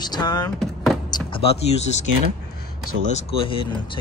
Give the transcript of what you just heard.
Time about to use the scanner, so let's go ahead and take.